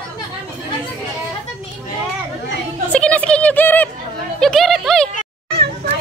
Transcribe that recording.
Sige na, sige, you get it. You get it, oy.